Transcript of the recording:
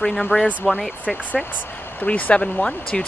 Free number is 1-866-371-22.